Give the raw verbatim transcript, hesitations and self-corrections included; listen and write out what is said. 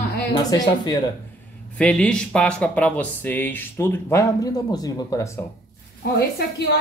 É, Na sexta-feira. Feliz Páscoa pra vocês. Tudo. Vai abrindo, amorzinho, meu coração. Ó, esse aqui eu